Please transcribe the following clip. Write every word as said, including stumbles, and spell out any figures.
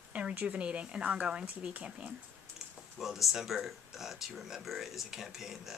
In rejuvenating an ongoing T V campaign? Well, December uh, to Remember is a campaign that